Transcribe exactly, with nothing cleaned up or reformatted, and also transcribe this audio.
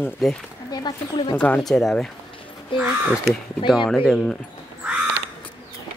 ദേ ഞാൻ കാണിച്ചു തരാവേ. ഇതാണ് തെങ്ങ്.